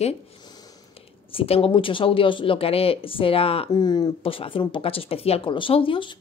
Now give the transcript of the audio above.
Si tengo muchos audios, lo que haré será pues hacer un podcast especial con los audios.